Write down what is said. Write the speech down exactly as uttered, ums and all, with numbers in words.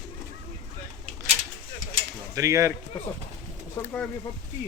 No, drie erki to są, to są gołębie pod.